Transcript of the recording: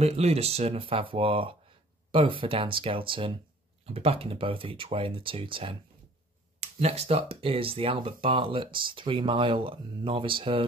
Ludosan and Favor, both for Dan Skelton. I'll be backing them both each way in the 210. Next up is the Albert Bartlett's 3 mile novice hurdle.